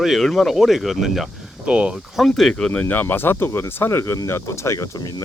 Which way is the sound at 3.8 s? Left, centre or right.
Left.